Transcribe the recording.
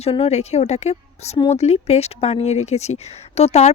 জন্য রেখে ওটাকে স্মুথলি পেস্ট বানিয়ে রেখেছি। তো তার।